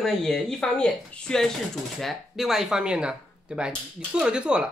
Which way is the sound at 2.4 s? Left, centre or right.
Centre.